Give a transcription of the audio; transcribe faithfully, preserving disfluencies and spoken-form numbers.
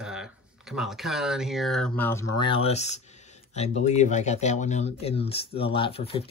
Uh, Kamala Khan on here, Miles Morales. I believe I got that one in, in the lot for fifty.